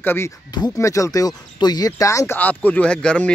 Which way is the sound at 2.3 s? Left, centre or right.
Left.